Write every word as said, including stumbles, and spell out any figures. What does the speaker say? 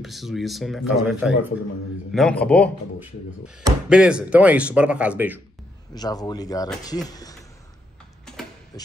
Preciso ir, senão minha casa vai cair. Não, a gente não vai fazer mais isso. Não? Acabou? Acabou, chega. Beleza, então é isso. Bora pra casa. Beijo. Já vou ligar aqui.